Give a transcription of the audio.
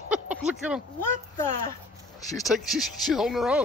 Look at him. What the? She's holding her own.